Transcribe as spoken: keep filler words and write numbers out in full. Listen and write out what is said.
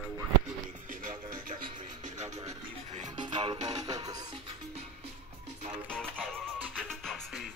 What you're doing, you're not gonna catch me, you're not gonna beat me. All about focus, all about power to get the top speed.